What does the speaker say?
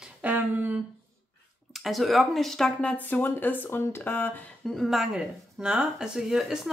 Also irgendeine Stagnation ist und ein Mangel. Ne? Also hier ist